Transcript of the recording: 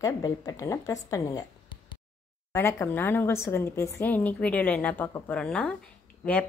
Bell பட்டனை press பண்ணுங்கள். வணக்கம், நான் உங்கள் சுகந்தி பேசுகிறேன். இன்றைக்கி வீடியோவில் என்ன பார்க்க போகிறோன்னா,